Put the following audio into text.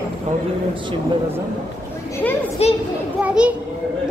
How do you make Shimla Razan? Daddy.